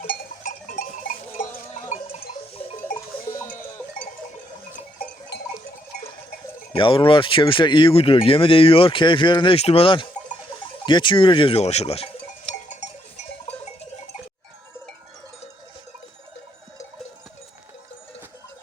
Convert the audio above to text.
Yavrular, çevişler iyi güdülür. Yemi de yiyor. Keyfi yerinde hiç durmadan geçiyoracağız uğraşırlar.